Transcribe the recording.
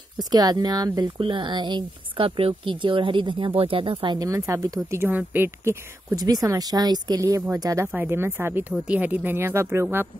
उसके बाद में आप बिल्कुल इसका प्रयोग कीजिए। और हरी धनिया बहुत ज़्यादा फ़ायदेमंद साबित होती है, जो हमें पेट के कुछ भी समस्या है इसके लिए बहुत ज़्यादा फ़ायदेमंद साबित होती है। हरी धनिया का प्रयोग आप।